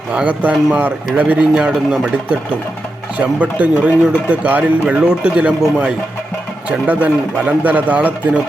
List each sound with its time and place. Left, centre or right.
0.1 s a man's voice: centre
1.5 s a man's voice: centre; by 8.1 s right